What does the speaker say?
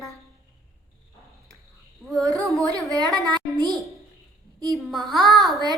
വെറും ഒരു വേടനായ നീ ഈ മഹാവേട.